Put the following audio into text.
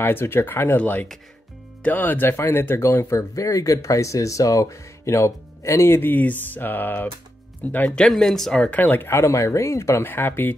Which are kind of like duds. I find that they're going for very good prices. So, you know, any of these Genmints are kind of like out of my range, but I'm happy